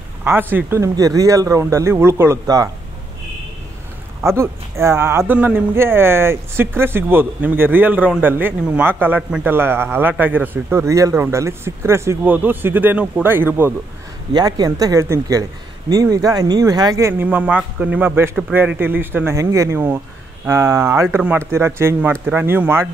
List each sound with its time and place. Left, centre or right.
0.2 s a man's voice: centre
4.2 s a man's voice: centre